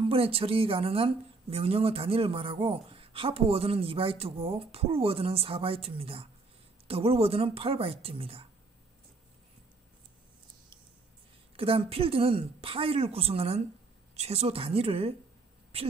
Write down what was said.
한 번에 처리 가능한 명령어 단위를 말하고 half word는 2바이트고 full word는 4바이트입니다. Double word는 8바이트입니다. 그 다음 필드는 파일을 구성하는 최소 단위를.